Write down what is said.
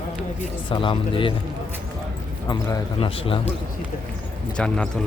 সালাম দিয়ে আমরা এখন আসলাম জান্নাতুল।